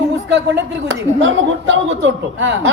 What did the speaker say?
ಮುಸ್ಕಾಕೊಂಡೆ ತಿರುಗುದೀಗ. ನಮಗೆ ಗೊತ್ತುಂಟು.